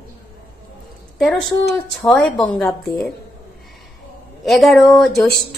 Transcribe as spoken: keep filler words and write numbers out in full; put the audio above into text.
তেরোশো ছয় বঙ্গাব্দের এগারো জ্যৈষ্ঠ।